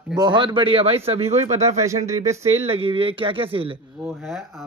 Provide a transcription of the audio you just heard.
बहुत बढ़िया भाई, सभी को ही पता है फैशन ट्री पे सेल लगी हुई है। क्या क्या सेल है? वो है।